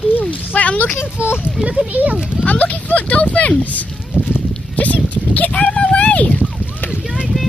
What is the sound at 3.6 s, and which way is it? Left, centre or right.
Speech, left.